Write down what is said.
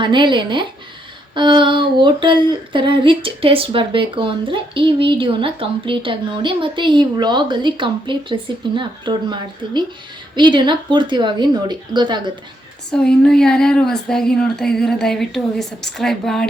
ಮನೇಲೇ ಹೋಟೆಲ್ ಥರ rich taste ಬರಬೇಕು ಅಂದರೆ ಈ ವಿಡಿಯೋನ ಕಂಪ್ಲೀಟಾಗಿ ನೋಡಿ. ಮತ್ತು ಈ ವ್ಲಾಗಲ್ಲಿ ಕಂಪ್ಲೀಟ್ ರೆಸಿಪಿನ ಅಪ್ಲೋಡ್ ಮಾಡ್ತೀವಿ. ವಿಡಿಯೋನ ಪೂರ್ತಿಯಾಗಿ ನೋಡಿ, ಗೊತ್ತಾಗುತ್ತೆ. ಸೊ ಇನ್ನು ಯಾರ್ಯಾರು ಹೊಸದಾಗಿ ನೋಡ್ತಾ ಇದ್ದೀರಾ, ದಯವಿಟ್ಟು ಹೋಗಿ ಸಬ್ಸ್ಕ್ರೈಬ್ ಮಾಡಿ.